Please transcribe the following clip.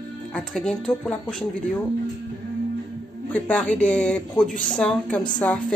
À très bientôt pour la prochaine vidéo. Préparez des produits sains comme ça.